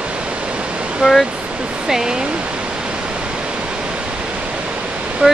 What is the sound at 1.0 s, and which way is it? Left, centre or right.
Speech, centre.